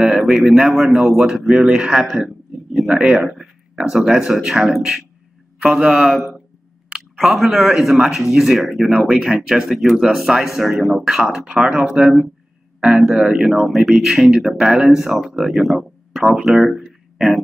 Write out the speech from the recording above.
We never know what really happened in the air. And so that's a challenge. For the propeller, it's much easier. You know, we can just use a sizer, you know, cut part of them and, you know, maybe change the balance of the, you know, propeller. And